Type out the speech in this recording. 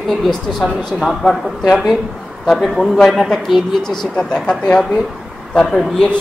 গেস্টের সামনে সে দাঁত বার করতে হবে, তারপরে কোন গয়নাটা কে দিয়েছে সেটা দেখাতে হবে, তারপরে বিয়ের।